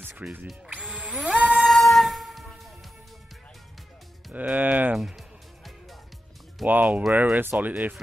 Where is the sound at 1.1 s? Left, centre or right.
Right.